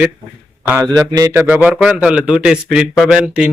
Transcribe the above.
আর যদি আপনি এটা ব্যবহার করেন তাহলে দুইটা স্পিরিট পাবেন, 3।